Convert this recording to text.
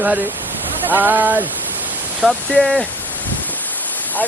আর সবচেয়ে।